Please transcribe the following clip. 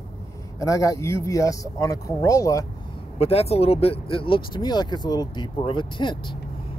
And I got UVS on a Corolla, but that's a little bit, it looks to me like it's a little deeper of a tint.